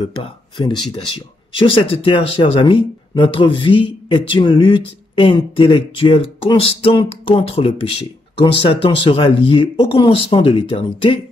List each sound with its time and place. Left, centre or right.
0.6 s speech: centre